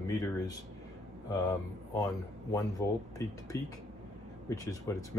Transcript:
Meter is on 1 volt peak to peak, which is what it's